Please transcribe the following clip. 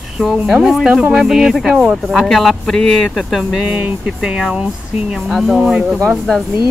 Show, é uma estampa mais bonita que a outra, né? Aquela preta também, que tem a oncinha. Adoro. Muito Eu gosto das.